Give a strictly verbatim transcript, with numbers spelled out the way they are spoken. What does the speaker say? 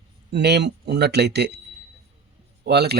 Name ఉన్నట్లయితే వాళ్ళకి.